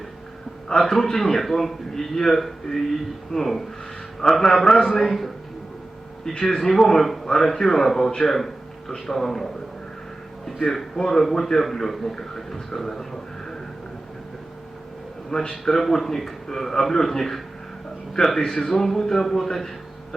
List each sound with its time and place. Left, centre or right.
0.7 s a man's voice: centre
6.3 s a man's voice: centre
6.6 s a man's voice: centre
15.3 s a man's voice: centre